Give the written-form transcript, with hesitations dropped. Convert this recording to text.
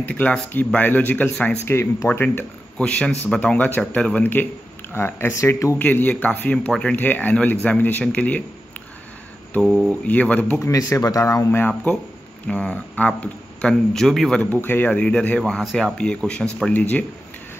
Class की biological science के important questions बताऊंगा चैप्टर 1 के। SA2 के लिए काफ़ी इम्पोर्टेंट है एनुअल एग्जामिनेशन के लिए। तो ये वर्कबुक में से बता रहा हूँ मैं आपको। आप जो भी वर्कबुक है या रीडर है वहाँ से आप ये क्वेश्चंस पढ़ लीजिए।